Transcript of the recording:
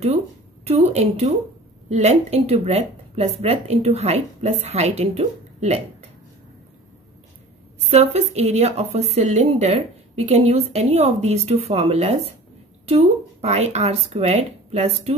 To 2 into length into breadth plus breadth into height plus height into length. Surface area of a cylinder, we can use any of these two formulas, 2 pi r squared plus 2